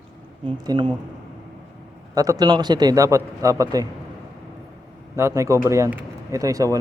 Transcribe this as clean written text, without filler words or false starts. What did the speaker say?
Tingnan mo. Tatatlo lang kasi ito eh. Dapat apat eh. Dapat may cover yan. Ito isa wala.